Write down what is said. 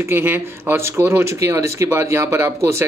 चुके हैं और स्कोर हो चुके हैं। और इसके बाद यहाँ पर आपको।